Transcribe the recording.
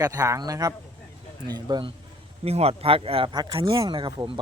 กระถางนะครับ นี่เบิ่ง มีฮอดผักขะแยงนะครับผม